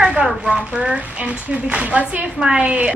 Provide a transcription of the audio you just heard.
I got a romper and two bikinis. Let's see if my